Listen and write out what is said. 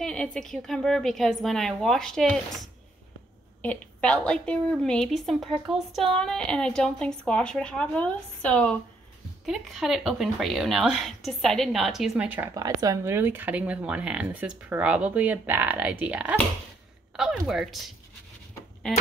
It's a cucumber because when I washed it, it felt like there were maybe some prickles still on it, and I don't think squash would have those. So I'm gonna cut it open for you. Now, I decided not to use my tripod, so I'm literally cutting with one hand. This is probably a bad idea. Oh, it worked.